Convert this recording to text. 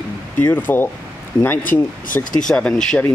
Beautiful 1967 Chevy